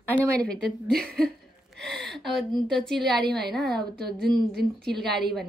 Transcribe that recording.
अनि मैले फेरि त्यो अब त्यो चिलगाडीमा होइन, अब त्यो जुन जुन चिलगाडी भन्ने।